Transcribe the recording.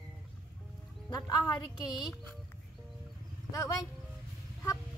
ដុតអស់ហើយរីគីលើកវិញហឹប។